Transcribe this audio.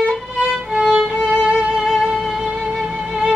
(no speech)